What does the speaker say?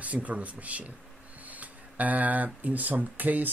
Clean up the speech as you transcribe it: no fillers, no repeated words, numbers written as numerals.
Synchronous machine. In some case,